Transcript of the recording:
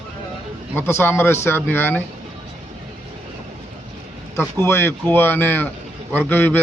మత సామరస్యాన్ని కానీ, తక్కువ ఎక్కువ అనే వర్గ విభేదాలు.